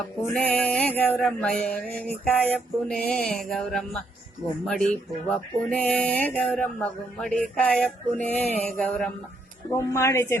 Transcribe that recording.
పునే గౌరమ్మ ఏమేమి కాయప్పునే గౌరమ్మ, గుమ్మడి పువ్వప్పునే గౌరమ్మ, గుమ్మడి కాయప్పునే గౌరమ్మ, గుమ్మడి.